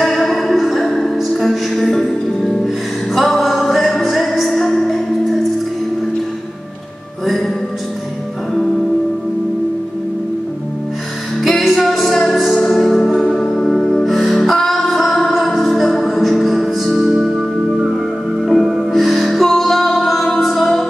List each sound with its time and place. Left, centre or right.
0.0 s music: centre
7.2 s music: centre
11.4 s music: centre